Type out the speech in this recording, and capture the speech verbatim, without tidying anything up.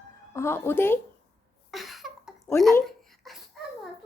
Aha, o ne? O ne?